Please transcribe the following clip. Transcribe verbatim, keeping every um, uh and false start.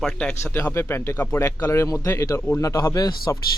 পার্টটা একসাথে হবে, প্যান্টের কাপড় এক কালারের মধ্যে। এটার ওড়নাটা হবে সফট।